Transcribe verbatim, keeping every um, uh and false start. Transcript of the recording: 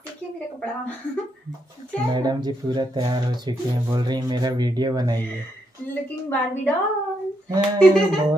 देखिए मेरा कपड़ा। मैडम जी पूरा तैयार हो चुकी हैं, बोल रही हैं मेरा वीडियो बनाइए। Looking Barbie doll. हाँ, बहुत।